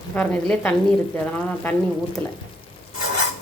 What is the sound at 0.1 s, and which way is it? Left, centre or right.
Speech, centre.